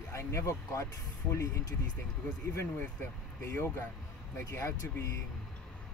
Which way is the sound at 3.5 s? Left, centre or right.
Left.